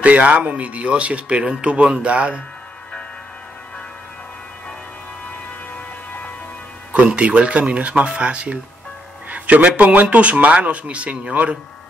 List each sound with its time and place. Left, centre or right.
0.0 s speech: right
6.9 s speech: right
9.3 s a sound: right
9.8 s speech: right